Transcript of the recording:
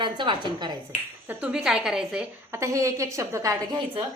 वाचन करायचं. तर तुम्ही काय करायचंय, आता हे एक एक शब्द कार्ड घ्यायचं.